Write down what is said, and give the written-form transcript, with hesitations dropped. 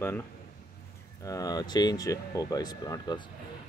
Change होगा इस plant का।